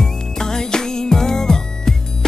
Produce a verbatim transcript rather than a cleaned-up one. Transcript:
I dream of.